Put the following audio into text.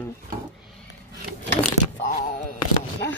Phone.